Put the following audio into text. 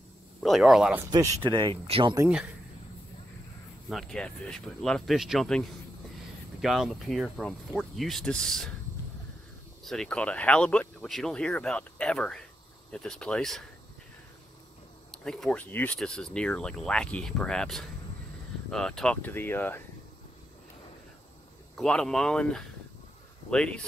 Really are a lot of fish today jumping. Not catfish, but a lot of fish jumping. The guy on the pier from Fort Eustis said he caught a halibut, which you don't hear about ever at this place. I think Fort Eustis is near like Lackey, perhaps. Talked to the Guatemalan ladies.